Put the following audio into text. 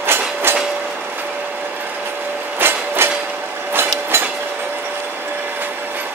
(no speech)